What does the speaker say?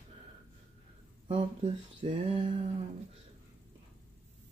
Up the steps.